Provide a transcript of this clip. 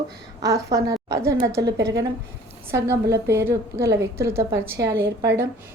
ఆహ్వానాలు, పదోన్నతులు పెరగడం, సంఘములో పేరు గల వ్యక్తులతో పరిచయాలు ఏర్పడడం.